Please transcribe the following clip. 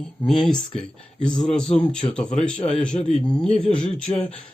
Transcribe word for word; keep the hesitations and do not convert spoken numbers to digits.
Miejskiej. I zrozumcie to wreszcie, a jeżeli nie wierzycie,